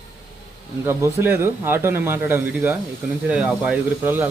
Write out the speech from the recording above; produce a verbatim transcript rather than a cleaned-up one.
ఇంకా బస్సు లేదు, ఆటోనే మాట్లాడాం విడిగా. ఇక్కడ నుంచి ఒక ఐదుగురు పిల్లలు.